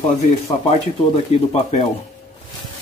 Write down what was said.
Fazer essa parte toda aqui do papel.